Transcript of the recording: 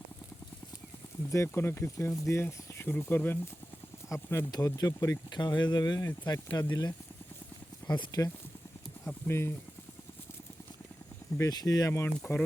যে কোনো কিছু দিয়ে শুরু করবেন, আপনার ধৈর্য পরীক্ষা হয়ে যাবে। এই চারটা দিলে ফার্স্টে আপনি বেশি অ্যামাউন্ট খরচ।